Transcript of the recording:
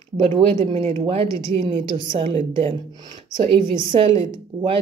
But wait a minute, why did he need to sell it then? So if he sell it, why